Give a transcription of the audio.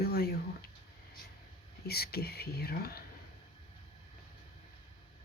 Його із кефіра.